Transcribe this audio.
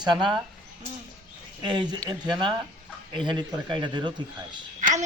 না, এই যে এনথেনা এইখানে তোর কাইটা দিলেও তুই খাইস। আমি।